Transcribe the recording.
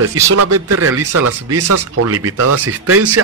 Y solamente realiza las misas con limitada asistencia.